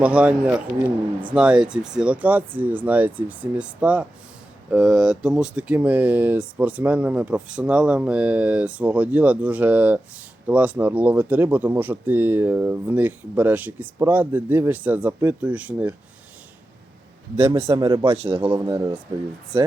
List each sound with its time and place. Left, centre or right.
0.0 s speech: centre
17.4 s a man's voice: right
18.4 s speech: centre